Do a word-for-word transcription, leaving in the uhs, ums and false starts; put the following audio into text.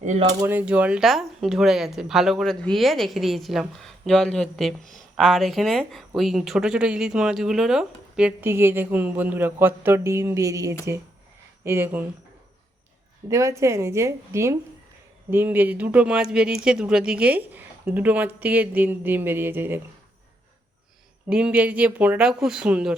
এই লবণের জলটা ঝরে গেছে, ভালো করে ধুয়ে রেখে দিয়েছিলাম জল ঝরতে। আর এখানে ওই ছোটো ছোটো ইলিশ মাছগুলোরও পেট থেকে দেখুন বন্ধুরা কত ডিম বেরিয়েছে। এই দেখুন, দেখতে পাচ্ছেন? এই যে ডিম ডিম বেরিয়ে দুটো মাছ বেরিয়েছে, দুটো দিকেই, দুটো মাছ থেকে ডিম ডিম বেরিয়েছে। দেখুন ডিম বেরিয়েছে, পোড়াটাও খুব সুন্দর।